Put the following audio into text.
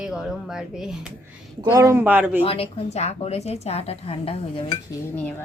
গরম বাড়বে। গরম বাড়বেই। অনেকক্ষণ চা করেছে, চাটা ঠান্ডা হয়ে যাবে, খেয়ে নিয়ে এবার।